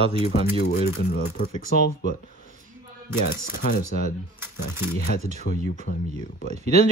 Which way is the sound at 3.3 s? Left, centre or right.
Left.